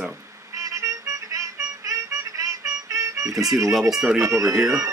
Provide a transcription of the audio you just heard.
You can see the level starting up over here.